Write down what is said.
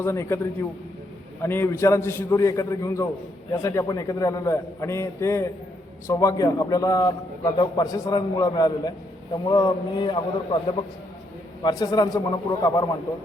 जण एकत्रित येऊ आणि विचारांची शिदोरी एकत्र घेऊन जाऊ, यासाठी आपण एकत्र आलेलो आहे आणि ते सौभाग्य आपल्याला प्राध्यापक पारसे सरांमुळे मिळालेलं आहे. त्यामुळं मी अगोदर प्राध्यापक पारसे सरांचं मनपूर्वक आभार मानतो.